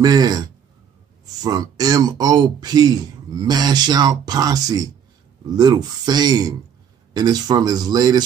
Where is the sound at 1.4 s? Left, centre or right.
Centre.